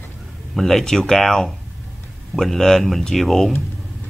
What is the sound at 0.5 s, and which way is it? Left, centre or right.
Speech, centre.